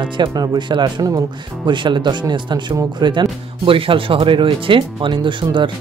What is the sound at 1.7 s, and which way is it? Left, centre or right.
Speech, right.